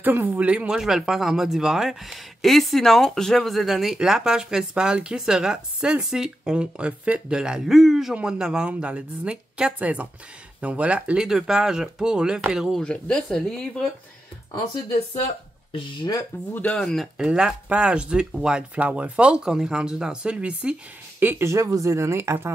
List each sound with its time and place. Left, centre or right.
0.0 s speech: right
0.5 s speech: right
0.7 s speech: centre
8.1 s speech: centre
12.8 s speech: centre
13.5 s speech: centre
16.3 s speech: left
16.7 s speech: centre
17.3 s speech: centre
21.2 s speech: right
21.5 s speech: right